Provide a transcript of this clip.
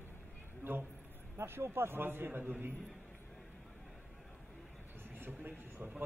Donc, Marchez au pas, troisième à Deauville. Je suis surpris que ce soit